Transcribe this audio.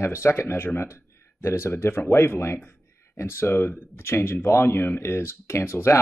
Have a second measurement that is of a different wavelength, and so the change in volume cancels out.